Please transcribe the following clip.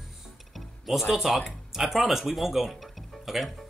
We'll still talk. I promise we won't go anywhere. Okay?